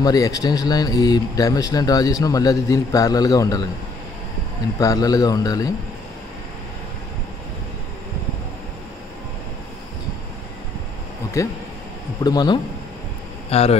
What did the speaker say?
మరి extension line, ఈ dimension line draw చేసినా మళ్ళీ అది దీనికి ప్యారలల్గా ఉండాలండి, దీనికి ప్యారలల్గా ఉండాలి. ఓకే, ఇప్పుడు మనం యారో.